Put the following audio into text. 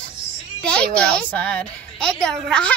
See, we're outside. And the right.